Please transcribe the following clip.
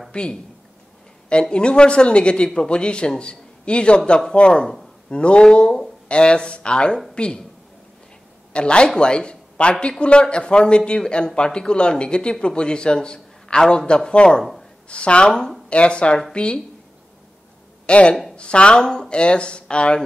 P. And universal negative propositions is of the form no S R P. And likewise, particular affirmative and particular negative propositions are of the form some S R P and some S are.